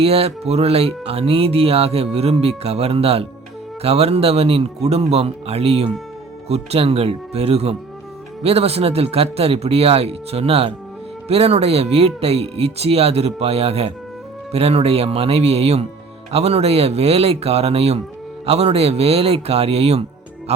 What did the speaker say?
பொருளை அநீதியாக விரும்பி கவர்ந்தால் கவர்ந்தவனின் குடும்பம் அழியும், குற்றங்கள் பெருகும். வேதவசனத்தில் கர்த்தர் இப்படியாய் சொன்னார், பிறனுடைய வீட்டை இச்சியாதிருப்பாயாக. பிறனுடைய மனைவியையும் அவனுடைய வேலைக்காரனையும் அவனுடைய வேலைக்காரியையும்.